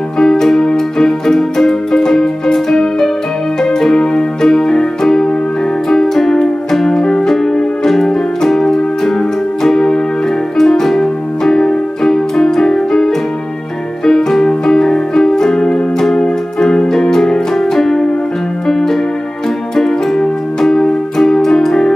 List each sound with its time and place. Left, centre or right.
0.2 s music: centre
4.5 s music: centre
7.0 s music: left
7.8 s music: centre
11.0 s keyboard: centre
14.0 s music: centre
14.4 s keyboard: centre
18.7 s music: centre